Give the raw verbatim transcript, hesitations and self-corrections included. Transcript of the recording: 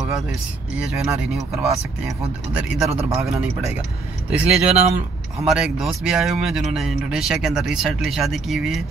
होगा तो इस ये जो है ना रिन्यू करवा सकते हैं खुद, उधर इधर उधर भागना नहीं पड़ेगा। तो इसलिए जो है ना हम हमारे एक दोस्त भी आए हुए हैं जिन्होंने इंडोनेशिया के अंदर रिसेंटली शादी की हुई है।